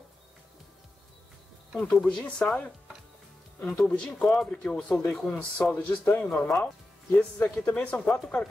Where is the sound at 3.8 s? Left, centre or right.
Centre.